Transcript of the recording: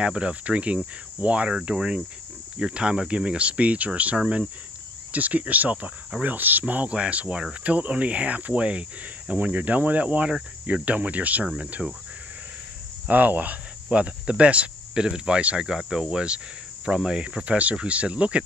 Habit of drinking water during your time of giving a speech or a sermon, just get yourself a real small glass of water, fill it only halfway, and when you're done with that water, you're done with your sermon too. Oh, well, the best bit of advice I got, though, was from a professor who said, look at